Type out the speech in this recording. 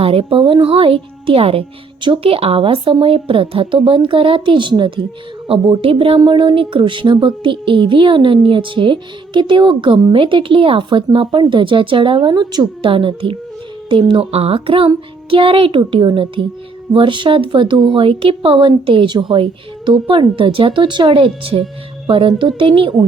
ભારે પવન હોય ત્યારે. જો કે આવા સમયે પ્રથા તો બંધ કરાતી જ નથી. અબોટી બ્રાહ્મણોની કૃષ્ણ ભક્તિ એવી અનન્ય છે કે તેઓ ગમે તેટલી આફતમાં પણ ધજા ચડાવવાનું ચૂકતા નથી. તેમનો આ ક્રમ ક્યારેય તૂટ્યો નથી. વરસાદ વધુ હોય કે પવન તેજ હોય તો પણ ધજા તો ચડે જ છે, પરંતુ તેની